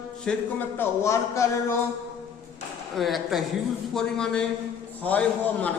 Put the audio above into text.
সেরকম একটা ওয়ার্কারেরও একটা হিউজ পরিমাণে ক্ষয় হওয়া মানে।